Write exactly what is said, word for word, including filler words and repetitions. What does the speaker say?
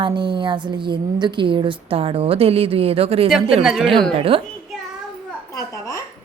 కానీ అసలు ఎందుకు ఏడుస్తాడో తెలీదు, ఏదో ఒక రీజన్ ఏడుస్తూనే ఉంటాడు. తాగుతావా?